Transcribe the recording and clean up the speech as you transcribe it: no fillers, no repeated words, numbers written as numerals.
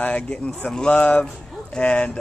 Getting some love, and